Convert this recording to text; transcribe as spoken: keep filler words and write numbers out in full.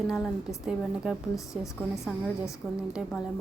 తినాలనిపిస్తే బెండకాయ పులుసు చేసుకొని సంగటి చేసుకొని తింటే భలే.